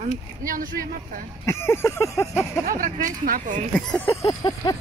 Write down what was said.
Nie, on żuje mapę. Dobra, kręć mapą.